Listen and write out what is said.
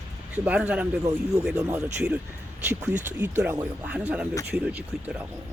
그래서 많은 사람들 그 유혹에 넘어가서 죄를 짓고 있더라고요. 많은 사람들 죄를 짓고 있더라고.